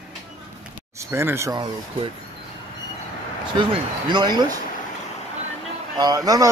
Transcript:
Spanish on real quick. Excuse me, you know English? No. No,